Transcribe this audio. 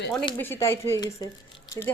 অনেক বেশি টাইট হয়ে গেছে। এই যে।